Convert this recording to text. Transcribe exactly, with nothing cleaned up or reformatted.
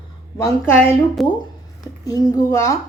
వంకాయలు, ఇంగువ.